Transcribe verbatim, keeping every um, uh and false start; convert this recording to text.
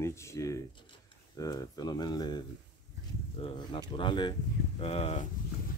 Nici uh, fenomenele uh, naturale. Uh,